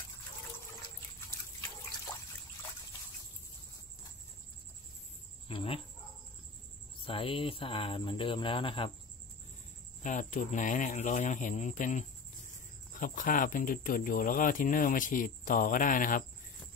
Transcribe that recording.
เห็นไหม ใสสะอาดเหมือนเดิมแล้วนะครับ ถ้าจุดไหนเนี่ยเรายังเห็นเป็น คราบๆเป็นจุดๆอยู่แล้วก็ทินเนอร์มาฉีดต่อก็ได้นะครับ